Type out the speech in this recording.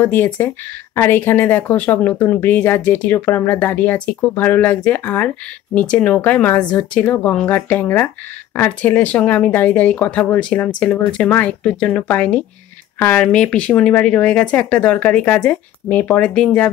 দিয়েছে। আর এখানে দেখো সব নতুন ব্রিজ আর জেটির ওপর আমরা দাঁড়িয়ে আছি, খুব ভালো লাগছে। আর নিচে নৌকায় মাছ ধরছিল গঙ্গার ট্যাংরা। আর ছেলের সঙ্গে আমি দাঁড়িয়ে দাঁড়িয়ে কথা বলছিলাম, ছেলে বলছে মা একটুর জন্য পাইনি। আর মেয়ে পিসিমণি বাড়ি রয়ে গেছে একটা দরকারি কাজে, মেয়ে পরের দিন যাবে।